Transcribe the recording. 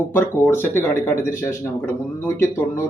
Super code set കാണിക്കാണ്ടതിന് ശേഷം നമുക്ക് 390.